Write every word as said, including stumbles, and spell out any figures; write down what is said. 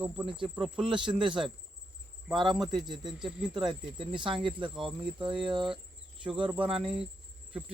कंपनीचे प्रफुल्ल शिंदे साहेब बारामतीचे, त्यांचे मित्र आहेत ते, त्यांनी सांगितलं का मी इथं शुगर बन आणि फिफ्टी.